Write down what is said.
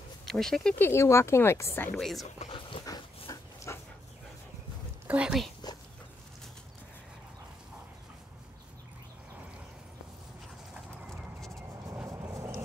I wish I could get you walking like sideways. Go that way.